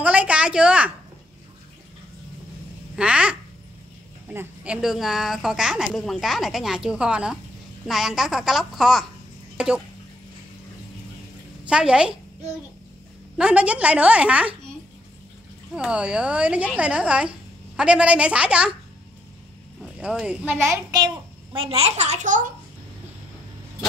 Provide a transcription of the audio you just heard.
Có lấy ca chưa? Hả? Nè, em đương kho cá này, đương bằng cá này, cả nhà chưa kho nữa. Này ăn cá lóc kho. Chuột. Sao vậy? Nó dính lại nữa rồi hả? Trời ơi, nó dính lại nữa rồi. Thôi đem ra đây mẹ xả cho. Trời ơi. Mày để kêu, mày để sọ xuống.